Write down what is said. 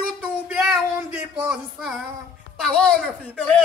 YouTube é homem de posição. Tá bom, meu filho, beleza?